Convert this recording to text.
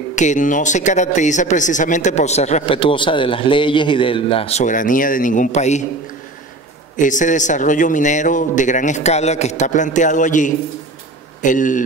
Que no se caracteriza precisamente por ser respetuosa de las leyes y de la soberanía de ningún país. Ese desarrollo minero de gran escala que está planteado allí, el